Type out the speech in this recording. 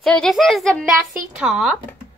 So this is the messy top.